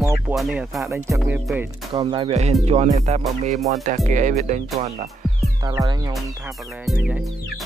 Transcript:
មកពួកនេះអាសាដេញចឹកវាពេកក៏មិនដែរវាហ៊ានជន់ទេតែបើមេមន់តែគេអីវាដេញជន់ដែរតែឥឡូវនេះខ្ញុំថាប្រឡែងវិញហើយ។